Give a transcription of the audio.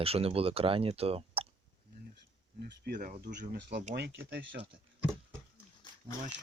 Якщо не були крайні, то Не вспіли, а дуже вони слабонькі, та й все. Бачиш.